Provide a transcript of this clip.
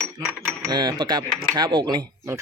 ประกับคาบอกนี่มัน